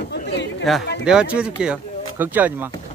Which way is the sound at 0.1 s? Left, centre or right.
Left.